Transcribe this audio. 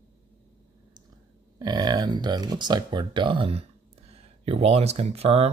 And it looks like we're done. Your wallet is confirmed.